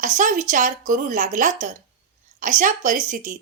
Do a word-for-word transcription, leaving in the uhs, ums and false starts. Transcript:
असा विचार करू लागला तर अशा परिस्थितीत.